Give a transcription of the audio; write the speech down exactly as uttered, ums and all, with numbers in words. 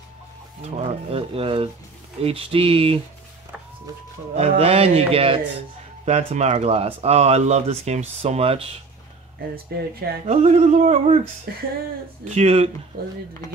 Uh, uh, H D. And then you get Phantom Hourglass. Oh, I love this game so much. And the Spirit Track. Oh, look at the little artworks. Cute.